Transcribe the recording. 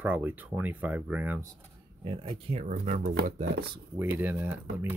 Probably 25 grams. And I can't remember what that's weighed in at. Let me